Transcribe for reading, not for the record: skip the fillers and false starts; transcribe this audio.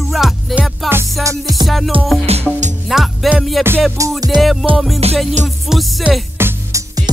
Wura na yɛpa asɛm de hyɛ no na bɛm yɛ pɛbu na mmom mpanyimfo se.